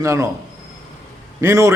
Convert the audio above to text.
ನಾನು. ನೀನು.